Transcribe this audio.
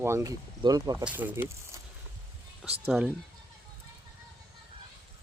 वांगी, दोन प्रकारची वांगी आहेत. चालेल.